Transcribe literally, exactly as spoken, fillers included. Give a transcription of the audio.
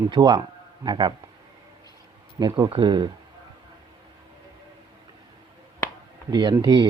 ช่วงนะครับ นี่ก็คือ เหรียญที่